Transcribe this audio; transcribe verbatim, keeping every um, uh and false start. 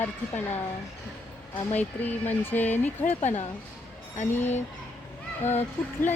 निस्वार्थीपणा, मैत्री म्हणजे निखळपणा आणि कुठलं.